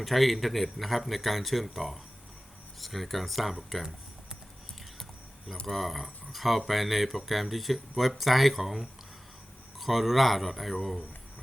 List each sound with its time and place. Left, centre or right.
0.0 s speech: centre
5.6 s speech: centre